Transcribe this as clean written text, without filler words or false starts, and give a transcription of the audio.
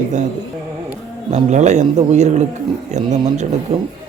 தான் அது. நம்மளால் எந்த உயிர்களுக்கும் எந்த மனுஷனுக்கும்.